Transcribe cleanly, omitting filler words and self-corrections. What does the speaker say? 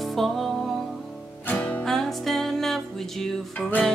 Fall, I stand up with you forever.